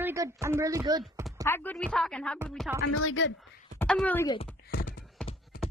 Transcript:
Really good. I'm really good. How good we talking? How good we talking? I'm really good. I'm really good.